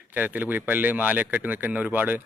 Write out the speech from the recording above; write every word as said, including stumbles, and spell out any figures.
ക്ഷേത്രത്തിൽ പുലിപ്പല്ല് മാലയൊക്കെ ഇട്ട് നിൽക്കുന്ന ഒരുപാട്.